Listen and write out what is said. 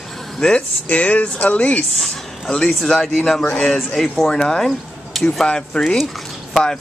This is Elise. Elise's ID number is 849-253-5.